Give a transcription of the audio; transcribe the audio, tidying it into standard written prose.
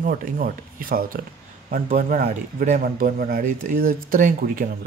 ഇങ്ങോട്ട് ഈ ഭാഗത്തോട്ട് 1.1 ആഡ് ചെയ്യും. ഇവിടെ 1.1 ആഡ് ചെയ്ത് ഇത് ഇത്രയും കുഴിക്കണം നമ്മൾ.